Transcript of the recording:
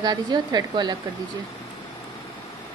लगा दीजिए और थ्रेड को अलग कर दीजिए।